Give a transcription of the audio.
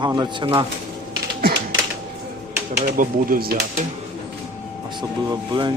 Непогана ціна. Треба буде взяти. Особливо.